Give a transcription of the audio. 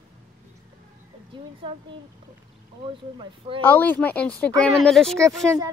Like doing something, always with my friends. I'll leave my Instagram in the description.